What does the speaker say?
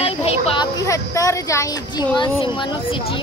भाई पापी ह तर जाही जीवन से, मनुष्य जीवन।